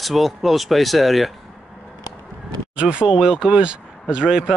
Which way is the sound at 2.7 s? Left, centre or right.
Right.